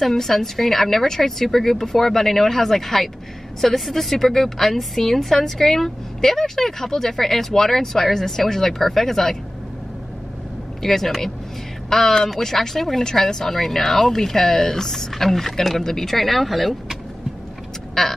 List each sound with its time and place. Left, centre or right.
0.1 s a woman's voice: centre
10.8 s a woman's voice: centre
18.0 s a woman's voice: centre